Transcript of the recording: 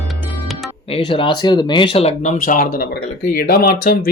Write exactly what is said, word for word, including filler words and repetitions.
மேஷ ராசி அல்லது மேஷ லக்னம் சார்ந்த நபர்களுக்கு இடமாற்றம்.